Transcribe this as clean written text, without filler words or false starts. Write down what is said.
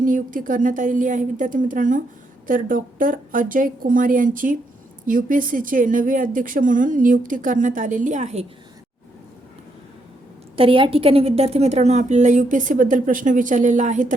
नियुक्ती करण्यात आलेली आहे विद्यार्थी मित्रांनो? तर डॉक्टर अजय कुमार यांची UPSCचे नवे अध्यक्ष म्हणून नियुक्ती करण्यात आलेली आहे. तर या ठिकाणी विद्यार्थी मित्रांनो, आपल्याला UPSCबद्दल प्रश्न विचारलेला आहे. तर